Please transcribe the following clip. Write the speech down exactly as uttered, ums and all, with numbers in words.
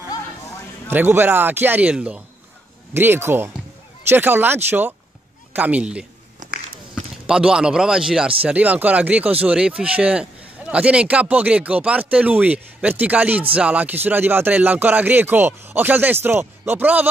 Recupera Chiariello, Greco cerca un lancio, Camilli. Paduano prova a girarsi, arriva ancora Greco su Orefice, la tiene in campo Greco, parte lui, verticalizza la chiusura di Vatrella, ancora Greco, occhio al destro, lo prova.